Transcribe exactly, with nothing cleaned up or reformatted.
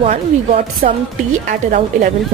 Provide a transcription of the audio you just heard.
One, we got some tea at around eleven.